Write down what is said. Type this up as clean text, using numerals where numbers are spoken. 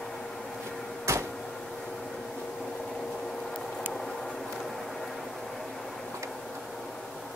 (no speech)